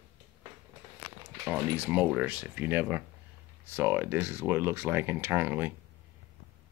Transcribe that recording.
On these motors, if you never saw it, this is what it looks like internally.